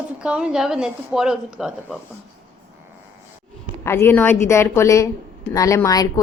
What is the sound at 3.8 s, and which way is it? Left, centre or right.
Speech, centre.